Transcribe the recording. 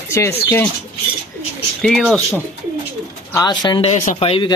बच्चे इसके। ठीक है दोस्तों, आज संडे है, सफाई भी।